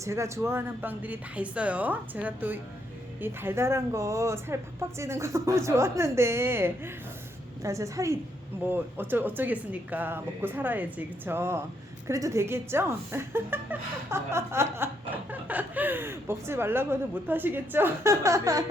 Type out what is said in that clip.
제가 좋아하는 빵들이 다 있어요. 제가 또 이 달달한 거 살 팍팍 찌는 거 너무 좋아하는데 아, 제 살이 뭐 어쩌겠습니까? 먹고 살아야지, 그쵸? 그래도 되겠죠? 먹지 말라고는 못 하시겠죠? 네.